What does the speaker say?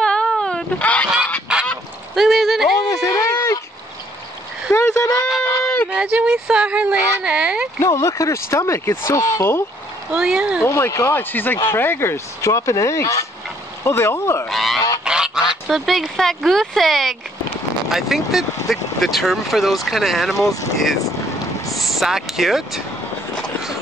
Loud. Look, there's an egg. Oh, there's an egg! There's an egg! Imagine we saw her lay an egg. No, look at her stomach. It's so full. Oh, yeah. Oh my God, she's like preggers, dropping eggs. Oh, they all are. The big fat goose egg. I think that the term for those kind of animals is cute.